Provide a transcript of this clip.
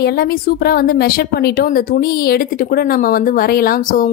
எல்லாமே சூப்பராக வந்து மெஷர் பண்ணிட்டோம். இந்த துணியை எடுத்துட்டு கூட நம்ம வந்து வரையலாம். ஸோ.